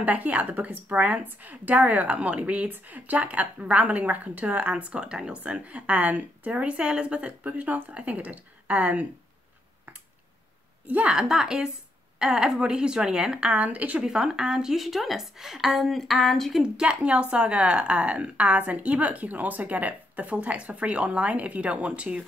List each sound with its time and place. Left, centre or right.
0.0 s a woman's voice: right
10.9 s speech: right
11.1 s a woman's voice: centre
13.5 s a woman's voice: right
14.0 s a woman's voice: centre
14.8 s a woman's voice: centre
16.7 s speech: centre